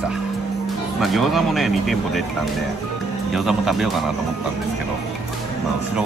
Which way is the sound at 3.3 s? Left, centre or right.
Centre.